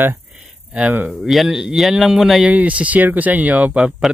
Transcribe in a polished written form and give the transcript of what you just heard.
Yan lang muna yung i-share ko sa inyo.